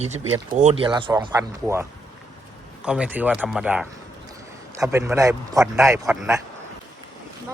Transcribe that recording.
21โอ้เดือนละ2,000กว่า ก็ไม่ถือว่าธรรมดา ถ้าเป็นไม่ได้ผ่อนได้ผ่อนนะ